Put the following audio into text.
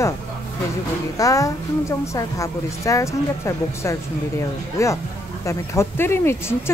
돼지고기가 항정살, 가브리살, 삼겹살, 목살 준비되어 있고요. 그 다음에 곁들임이 진짜